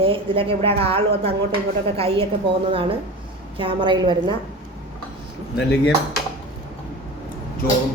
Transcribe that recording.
ഇതിലൊക്കെ ഇവിടെ ആൾ വന്ന് അങ്ങോട്ടും ഇങ്ങോട്ടൊക്കെ കൈയൊക്കെ പോകുന്നതാണ് ക്യാമറയിൽ വരുന്ന. നെല്ലിക്കയും ചോറും.